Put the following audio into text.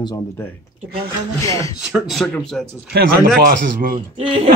On the day. Depends on the day. Certain circumstances. Depends on the boss's mood.